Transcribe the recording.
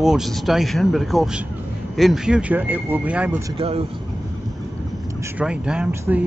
Towards the station, but of course in future it will be able to go straight down to the